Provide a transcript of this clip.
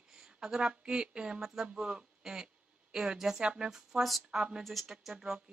अगर आपके मतलब जैसे आपने फर्स्ट आपने जो स्ट्रक्चर ड्रॉ किया।